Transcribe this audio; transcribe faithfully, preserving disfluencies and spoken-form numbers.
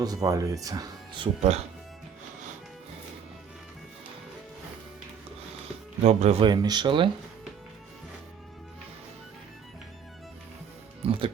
Розвалюється. Супер. Добре вимішали. Ну, так.